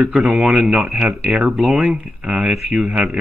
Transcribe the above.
You're going to want to not have air blowing. If you have